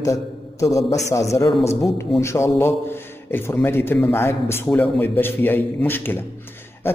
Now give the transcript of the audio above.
انت تضغط بس على الزرار مظبوط، وان شاء الله ال format يتم معاك بسهولة وما يبقاش فيه اي مشكلة.